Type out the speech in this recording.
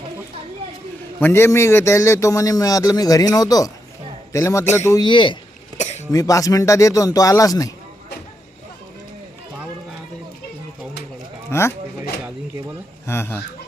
म्हणजे मी त्याला, तो म्हणे, मी म्हटलं मी घरी नव्हतो. त्याला म्हटलं तू ये, मी 5 मिनटात येतो आणि तो आलाच नाही. पहा बरं काय आता हे तुम्ही पाहून घ्या बरं काय. हां. ते चार्जिंग केबल आहे. हां हां.